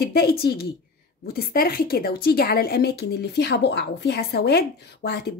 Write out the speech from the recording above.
تبدأي تيجي وتسترخي كده وتيجي على الأماكن اللي فيها بقع وفيها سواد، وهتبدأي.